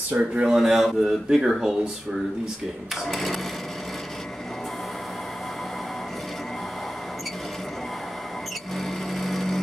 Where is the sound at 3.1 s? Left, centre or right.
Centre.